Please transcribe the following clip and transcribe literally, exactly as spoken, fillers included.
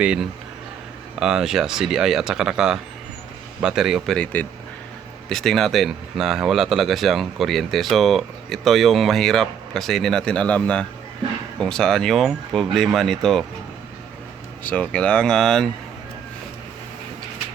Pin ano siya, C D I at saka naka battery operated. Testing natin na wala talaga siyang kuryente. So ito yung mahirap kasi hindi natin alam na kung saan yung problema nito. So kailangan.